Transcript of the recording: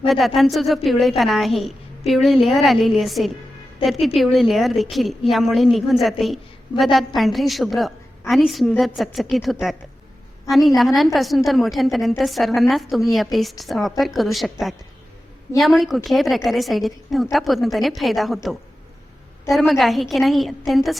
व दातांचा जो पिवळेपणा आहे, पिवळी लेअर आलेली असेल तर ती पिवळी लेअर देखील यामुळे निघून जाते व दात पांढरे शुभ्र आणि सुंदर चकचकीत होतात. आणि लहानांपासून तर मोठ्यांपर्यंत सर्वांनाच तुम्ही या पेस्टचा वापर करू शकतात. यामुळे कुठल्याही प्रकारे साईड इफेक्ट नव्हता, पूर्णपणे फायदा होतो. तर मग आहे की नाही अत्यंत.